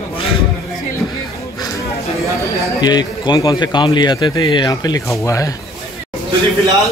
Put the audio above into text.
ये कौन कौन से काम लिए जाते थे ये यहाँ पे लिखा हुआ है। तो जी फिलहाल।